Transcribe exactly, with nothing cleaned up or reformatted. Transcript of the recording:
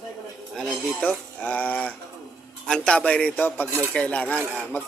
Ah, nandito. Ah, antabay rito pag may kailangan. Ah, mag